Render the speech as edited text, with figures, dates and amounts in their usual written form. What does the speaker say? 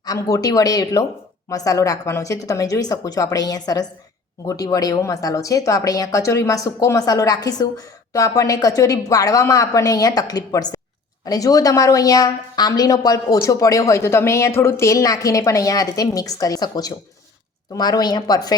આમ ગોટી વડે એટલો મસાલો રાખવાનો છે. તો તમે જોઈ શકો છો, આપણે અહીંયા સરસ ગોટી વડે એવો મસાલો છે. તો આપણે અહીંયા કચોરીમાં સૂકો મસાલો રાખીશું તો આપણને કચોરી વાળવામાં આપણને અહીંયા તકલીફ પડશે. અને જો તમારો અહીંયા આમલીનો પલ્પ ઓછો પડ્યો હોય તો તમે અહીંયા થોડું તેલ નાખીને પણ અહીંયા આ રીતે મિક્સ કરી શકો છો. તો મારો અહીંયા પરફેક્ટ.